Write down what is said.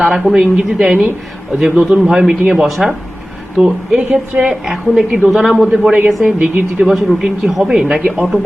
তারা কোনো ইঙ্গিতই দেয়নি যে নতুনভাবে মিটিংয়ে বসার। তো এই ক্ষেত্রে এখন একটি দোটানার মধ্যে পড়ে গেছে, ডিগ্রি তৃতীয় বর্ষের রুটিন কি হবে নাকি অটো।